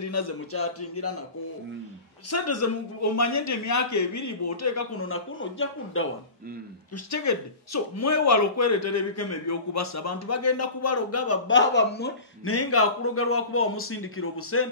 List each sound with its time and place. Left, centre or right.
0.0 s speech: left
2.3 s speech: left
7.1 s a man's voice: left